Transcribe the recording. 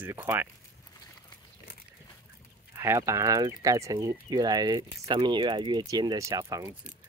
块，还要把它盖成上面越来越尖的小房子。